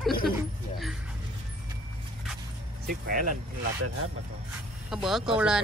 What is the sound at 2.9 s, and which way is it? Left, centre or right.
Speech, right.